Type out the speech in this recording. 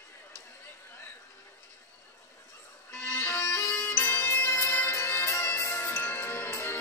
(no speech)